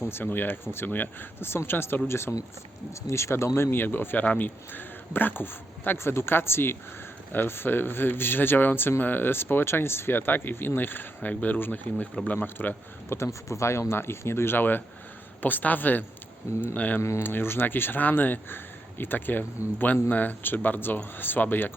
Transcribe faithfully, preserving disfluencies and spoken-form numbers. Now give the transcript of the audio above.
Funkcjonuje, jak funkcjonuje. To są często ludzie są nieświadomymi jakby ofiarami braków, tak, w edukacji, w, w, w źle działającym społeczeństwie, tak, i w innych jakby różnych innych problemach, które potem wpływają na ich niedojrzałe postawy, różne jakieś rany i takie błędne czy bardzo słabej jakości.